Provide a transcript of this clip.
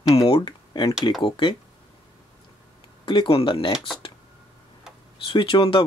mode and click OK. Click on the next. Switch on the